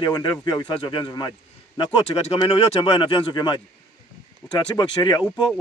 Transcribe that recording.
Ya uendelevu pia uhifadhi wa vyanzo vya maji, na kote katika maeneo yote ambayo yana vyanzo vya maji utaratibu wa kisheria upo.